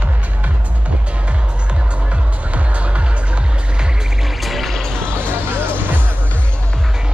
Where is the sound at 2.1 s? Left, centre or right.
Right.